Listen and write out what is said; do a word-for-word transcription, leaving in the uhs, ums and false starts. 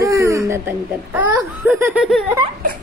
क्यों इतना तंग करता है?